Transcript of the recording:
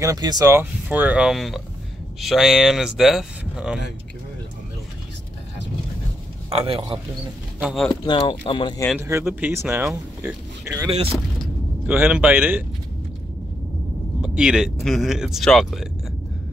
Gonna piece off for Cheyenne's death. No, give her a middle piece that has one right now. Oh, they all have it. Now I'm gonna hand her the piece now. Here it is. Go ahead and bite it. Eat it. It's chocolate.